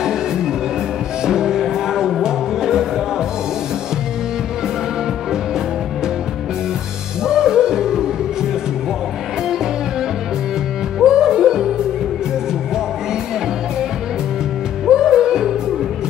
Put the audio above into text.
Show you how to walk the dog. Woo! Just walking. Woo! Just walking. Woo!